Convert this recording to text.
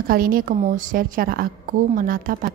Kali ini aku mau share cara aku menata.